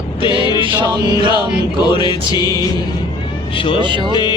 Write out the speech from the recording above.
সত্যের সংগ্রাম করেছি, সত্যের।